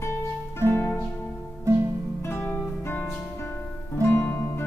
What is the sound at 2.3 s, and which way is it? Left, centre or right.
Music, left.